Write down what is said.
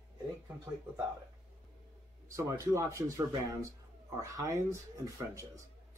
It ain't complete without it. So my two options for bands are Heinz and French's.